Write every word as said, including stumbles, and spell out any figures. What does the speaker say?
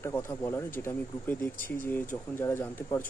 একটা কথা বলার, যেটা আমি গ্রুপে দেখছি যে যখন যারা জানতে পারছো।